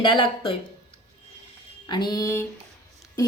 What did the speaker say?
लागतोय आणि.